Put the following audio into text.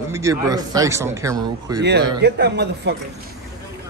Let me get bruh's face on camera real quick. Yeah, get that motherfucker.